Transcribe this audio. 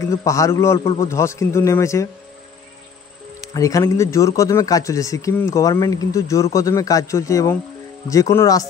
কিন্তু পাহাড়গুলো অল্প অল্প ধস কিন্তু নেমেছে। আর এখানে কিন্তু জোর কদমে কাজ চলছে, সিকিম গভর্নমেন্ট কিন্তু জোর কদমে কাজ চলছে এবং যে কোনো রাস্তা।